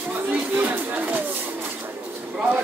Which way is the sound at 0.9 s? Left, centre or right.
Right.